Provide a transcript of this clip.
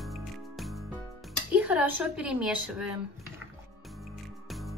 И хорошо перемешиваем.